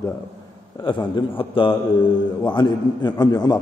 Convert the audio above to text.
Efendim hatta ve an İbn Ömer.